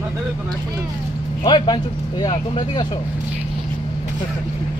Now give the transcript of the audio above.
ওই বাঞ্চু, তোমরা এদিকে আসো।